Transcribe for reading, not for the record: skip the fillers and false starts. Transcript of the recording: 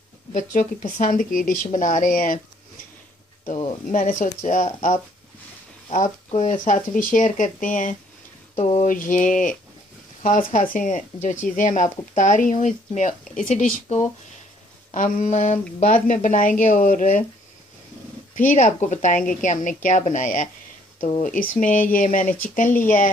बच्चों की पसंद की डिश बना रहे हैं, तो मैंने सोचा आपको साथ भी शेयर करते हैं। तो ये ख़ास ख़ास जो चीज़ें हैं मैं आपको बता रही हूँ। इसमें इस डिश को हम बाद में बनाएंगे और फिर आपको बताएंगे कि हमने क्या बनाया है। तो इसमें ये मैंने चिकन लिया है।